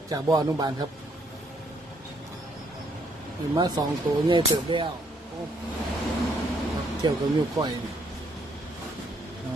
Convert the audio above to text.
จากบ่ออนุบาลครับ มีมาสองตัวใหญ่เติบแล้วโอ้ ครับเที่ยวกับนิ้วก้อยนี่